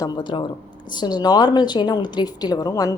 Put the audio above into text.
ரூபா வரும். So normal செயினாக உங்களுக்கு 350ல் வரும். 1.